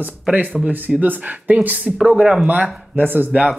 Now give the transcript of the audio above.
Pré-estabelecidas, tente se programar nessas datas.